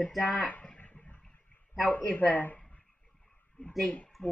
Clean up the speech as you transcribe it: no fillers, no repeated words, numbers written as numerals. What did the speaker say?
The dark, however deep.